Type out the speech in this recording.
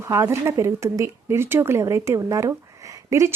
ఆదరణ పెరుగుతుంది. నిరుద్యోగులు ఎవరైతే ఉన్నారో